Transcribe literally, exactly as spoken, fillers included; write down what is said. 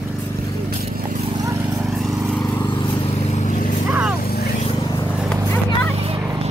No.